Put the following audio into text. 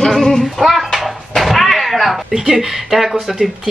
Det här kostar typ